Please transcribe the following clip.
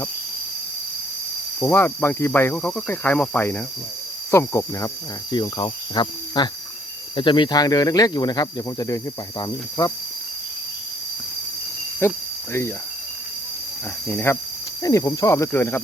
ผมว่าบางทีใบของเขาก็คล้ายๆมาไฟนะ ส้มกบนะครับชื่อของเขานะครับอ่ะ แล้วจะมีทางเดินเล็กๆอยู่นะครับ เดี๋ยวผมจะเดินขึ้นไปตามนี้นะครับ ฮึบเอ้ย อ่ะนี่นะครับนี่ผมชอบเหลือเกินนะครับ